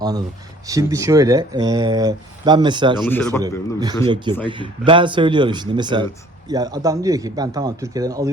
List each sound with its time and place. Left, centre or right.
0.7 s speech: centre
3.1 s a man's voice: centre
3.4 s speech: centre